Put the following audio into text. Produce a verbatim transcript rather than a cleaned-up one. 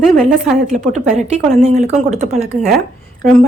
வெள்ளை சாதத்தில் போட்டு பெரட்டி குழந்தைங்களுக்கும் கொடுத்து பழக்குங்க. ரொம்ப.